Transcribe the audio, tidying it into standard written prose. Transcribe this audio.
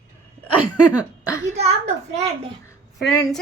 ઈ તો આપણો friend. Friend.